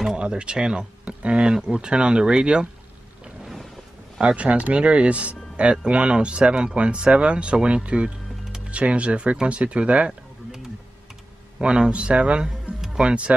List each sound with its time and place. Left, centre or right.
0.1 s speech: right
4.2 s speech: right
11.6 s speech: right